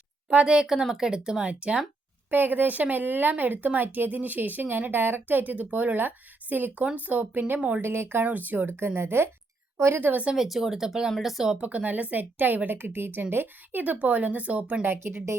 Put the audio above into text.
അപ്പോൾ അതൊക്കെ നമുക്ക് എടുത്തു മാറ്റാം. ഇപ്പോൾ ഏകദേശം എല്ലാം എടുത്തു മാറ്റിയതിന് ശേഷം ഞാൻ ഡയറക്റ്റായിട്ട് ഇതുപോലുള്ള സിലിക്കോൺ സോപ്പിന്റെ മോൾഡിലേക്കാണ് ഒഴിച്ചു കൊടുക്കുന്നത്. ഒരു ദിവസം വെച്ച് കൊടുത്തപ്പോൾ നമ്മുടെ സോപ്പൊക്കെ നല്ല സെറ്റായി ഇവിടെ കിട്ടിയിട്ടുണ്ട്. ഇതുപോലൊന്ന് സോപ്പ് ഉണ്ടാക്കിയിട്ട്.